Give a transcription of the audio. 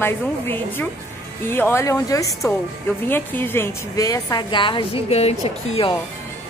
Mais um vídeo e olha onde eu estou. Eu vim aqui, gente, ver essa garra gigante aqui, ó.